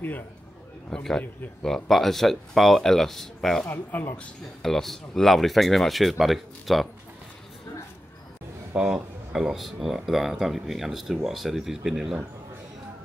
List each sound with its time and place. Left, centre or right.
0.8 s a man's voice: centre
3.6 s speech: left
4.6 s speech: centre
8.7 s speech: centre